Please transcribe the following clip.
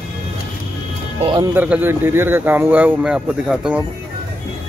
और अंदर का जो इंटीरियर का काम हुआ है वो मैं आपको दिखाता हूँ अब।